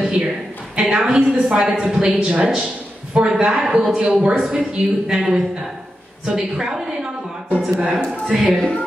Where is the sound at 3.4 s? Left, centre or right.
Centre.